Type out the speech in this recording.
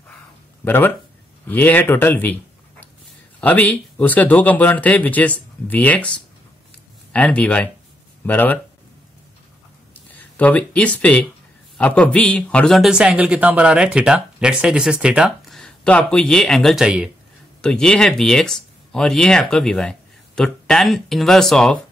बराबर। ये है टोटल v। अभी उसके दो कंपोनेंट थे which is Vx and Vy, बराबर। तो अभी इस पे आपका v horizontal से एंगल कितना बना रहा है, theta, let's say this is theta, तो आपको ये एंगल चाहिए। तो ये है Vx और ये है आपका Vy। तो tan inverse of